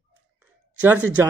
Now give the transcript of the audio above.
Church.